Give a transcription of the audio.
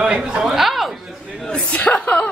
Oh! So.